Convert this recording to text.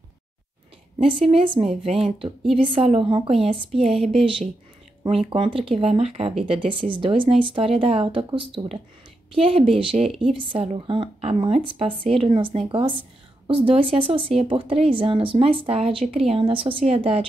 Nesse mesmo evento, Yves Saint Laurent conhece Pierre Bergé, um encontro que vai marcar a vida desses dois na história da alta costura. Pierre Bergé e Yves Saint Laurent, amantes, parceiros nos negócios, os dois se associam por 3 anos mais tarde, criando a Sociedade.